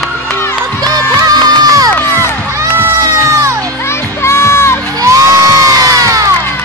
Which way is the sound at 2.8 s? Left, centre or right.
Right.